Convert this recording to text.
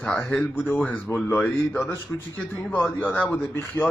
متأهل بوده و حزب اللهی. داداش کوچیکه تو این وادی ها نبوده، بیخیال.